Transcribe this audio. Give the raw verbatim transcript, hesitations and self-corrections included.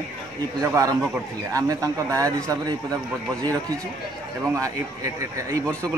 ଏଇ ପୂଜାକୁ ଆରମ୍ଭ କରିଥିଲେ। ଆମେ ତାଙ୍କ ଦାୟାଦ ହିସାବରେ ଏଇ ପୂଜାକୁ ବଜେଇ ରଖିଛୁ ଏବଂ ଏଇ ବର୍ଷକୁ।